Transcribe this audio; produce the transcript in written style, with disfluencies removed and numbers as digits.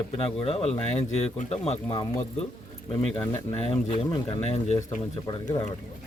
చెప్పినా కూడా వాళ్ళు న్యాయం చేయకుండా మాకు మా అమ్మొద్దు, మేము మీకు న్యాయం చేయం, మీకు అన్యాయం చేస్తామని చెప్పడానికి రావట్లేదు.